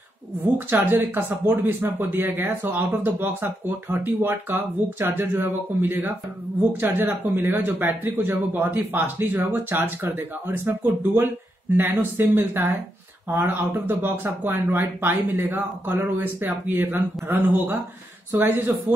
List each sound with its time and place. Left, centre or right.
0.8 s speech: right